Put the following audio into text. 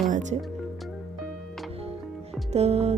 আছে। তো।